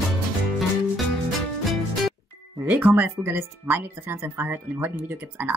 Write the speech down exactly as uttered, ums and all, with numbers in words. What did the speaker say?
Willkommen bei Frugalist, mein Weg zur finanziellen Freiheit, und im heutigen Video gibt es eine